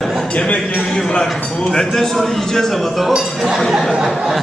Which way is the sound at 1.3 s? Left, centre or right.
Centre.